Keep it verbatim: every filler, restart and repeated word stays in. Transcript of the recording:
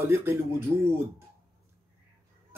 الوجود.